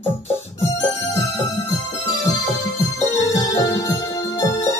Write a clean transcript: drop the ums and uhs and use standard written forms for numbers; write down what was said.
(no speech)